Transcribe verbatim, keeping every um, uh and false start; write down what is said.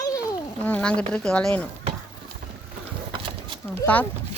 ம், அங்கிட்டு இருக்கு வளையணும். ம், தா.